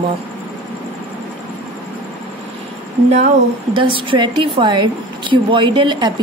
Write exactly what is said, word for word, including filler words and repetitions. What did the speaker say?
Now the stratified cuboidal